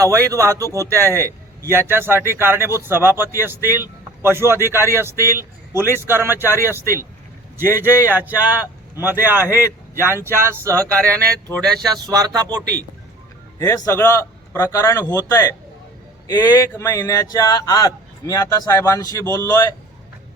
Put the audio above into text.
अवैध वाहतूक होते आहे, याच्यासाठी कारणीभूत सभापती असतील, पशु अधिकारी असतील, पोलीस कर्मचारी असतील, जे जे याच्यामध्ये आहेत, ज्यांच्या सहकार्याने थोड्याशा स्वार्थापोटी हे सगळं प्रकरण होतंय, एक महिन्याच्या आत मी आता साहेबांशी बोललोय.